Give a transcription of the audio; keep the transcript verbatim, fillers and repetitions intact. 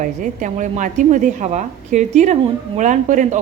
पाहिजे. त्यामुळे मातीमध्ये हवा खेळती राहून मुळांपर्यंत.